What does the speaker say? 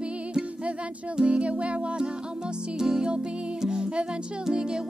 Be. Eventually get where wanna, almost to you you'll be. Eventually get.